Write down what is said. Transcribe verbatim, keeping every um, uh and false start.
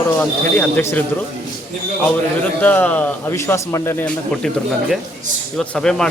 ಅಂಥೇಳಿ ಅಧ್ಯಕ್ಷರಿದ್ದರು. ಅವರ ವಿರುದ್ಧ ಅವಿಶ್ವಾಸ ಮಂಡನೆಯನ್ನು ಕೊಟ್ಟಿದ್ದರು ನನಗೆ. ಇವತ್ತು ಸಭೆ ಮಾಡಿ.